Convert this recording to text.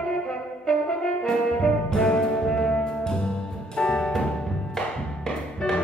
(no speech)